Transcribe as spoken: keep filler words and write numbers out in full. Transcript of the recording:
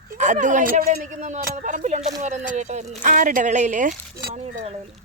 അതുകൊണ്ട് എവിടെ നിൽക്കുന്നെന്ന് പറയുന്നത് പറമ്പിലുണ്ടെന്ന് പറയുന്നത് കേട്ടായിരുന്നു. ആരുടെ വിളയില്? ഈ മണിയുടെ വിളയിൽ.